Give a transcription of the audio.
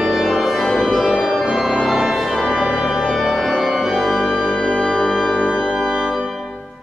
(no speech)